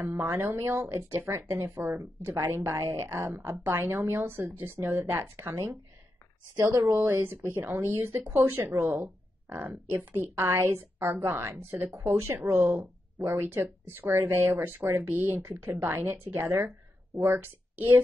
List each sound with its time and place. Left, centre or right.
0.3 s speech: right
6.5 s speech: right
6.9 s speech: right